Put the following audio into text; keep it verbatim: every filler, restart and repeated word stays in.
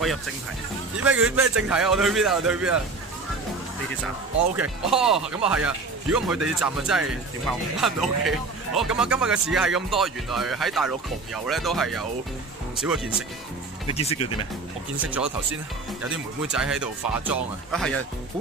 我入正題。咦，咩叫咩正題啊？我哋去邊啊？我哋去邊啊？地鐵站。哦，OK，哦，咁啊係啊。如果唔去地鐵站啊，真係點翻翻唔到屋企。好，咁啊，今日嘅時間係咁多。原來喺大陸窮遊咧，都係有唔少嘅見識。你見識咗啲咩？我見識咗頭先有啲妹妹仔喺度化妝啊。啊係啊，好。